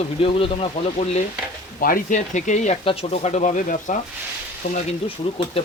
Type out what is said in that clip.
ভিডিওগুলো তোমরা ফলো করলে বাড়িতে থেকেই একটা ছোটোখাটোভাবে ব্যবসা তোমরা কিন্তু শুরু করতে।